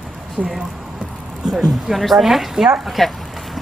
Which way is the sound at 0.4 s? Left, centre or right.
Right.